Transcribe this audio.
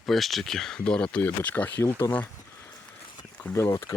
Пищики. Дора то є дочка Хілтона. Кобила така.